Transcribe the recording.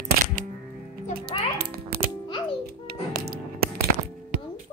Super lollipop.